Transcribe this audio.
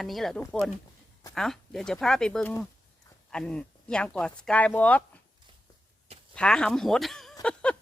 ณนี้แหละทุกคน เอาเดี๋ยวจะพาไปเบิง อันอย่างกอดสกายวอล์ก ผาหำหด